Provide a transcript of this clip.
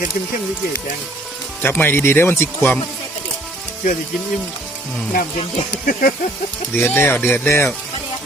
เฮ็ดเข้มๆนี่เก๋แจง จับไม่ดีๆเด้อมันสิความ เชื่อสิกินอิ่ม อืม น้ำเต็มตัว เดือดแล้วเดือดแล้ว ปลาแดก